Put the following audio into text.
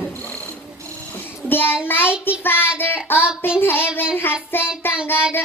The Almighty Father up in heaven has sent and gathered.